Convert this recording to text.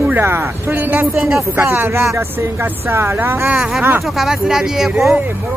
Tulinda Senga Saara. Tulinda Senga Saara. Emmotoka bazirabyeko.